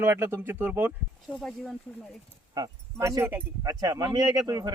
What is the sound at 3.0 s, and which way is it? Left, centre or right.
Speech, right.